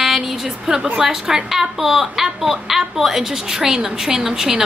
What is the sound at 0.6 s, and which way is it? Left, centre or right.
A woman's voice, centre.